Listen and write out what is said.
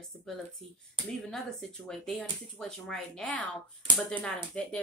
Stability, leave another situation. They are in a situation right now, but they're not.